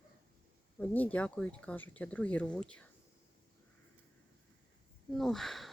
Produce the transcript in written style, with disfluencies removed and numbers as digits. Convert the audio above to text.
Одні дякують, кажуть, а другі рвуть. Ну,